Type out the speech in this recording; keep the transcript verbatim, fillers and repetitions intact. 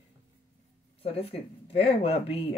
So this could very well be.